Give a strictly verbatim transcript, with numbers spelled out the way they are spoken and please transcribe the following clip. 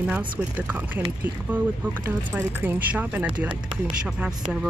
Mouse with the cotton candy peak bowl with polka dots by the Cream Shop, and I do like the Cream Shop have several.